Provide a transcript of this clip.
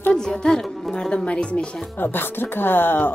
زیادتر مردم مریض می‌شن؟ بخاطر که.